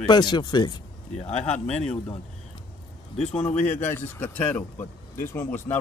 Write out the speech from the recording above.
Special fig. Yeah, I had many of them. This one over here, guys, is Cateto, but this one was not